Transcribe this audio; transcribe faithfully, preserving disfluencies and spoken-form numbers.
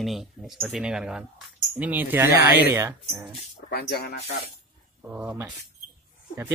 Ini, ini seperti ini kawan-kawan. Ini medianya air Media air, ya. Nah. perpanjangan akar. Oh, mek. Jadi